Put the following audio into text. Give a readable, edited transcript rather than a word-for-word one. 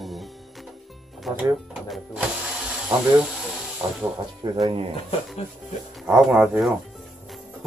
하세요? 담배를 피우고. 담배요? 아, 저 같이 피워, 사장님. 다 하고 나세요.